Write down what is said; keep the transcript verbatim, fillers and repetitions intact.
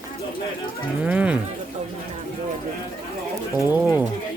อืม โอ้